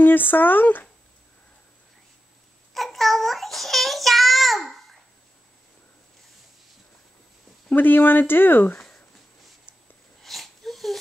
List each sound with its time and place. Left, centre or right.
0.0 s speech: left
2.7 s child singing: centre
7.7 s speech: left
10.2 s wheeze: centre